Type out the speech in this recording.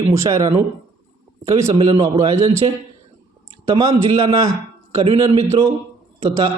મુશાયરાનું, કવિ સંમેલનનું આપણું આયોજન છે. તમામ જિલ્લાના કન્વીનર મિત્રો તથા